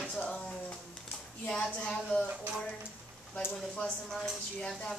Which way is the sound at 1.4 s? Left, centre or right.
Centre.